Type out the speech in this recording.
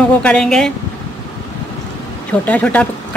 को करेंगे छोटा छोटा।